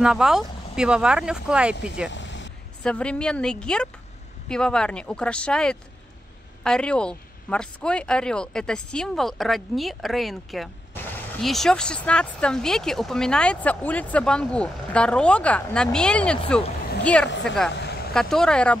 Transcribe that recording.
Основал пивоварню в Клайпеде. Современный герб пивоварни украшает орел, морской орел. Это символ родни Рейнке. Еще в XVI веке упоминается улица Бангу, дорога на мельницу герцога, которая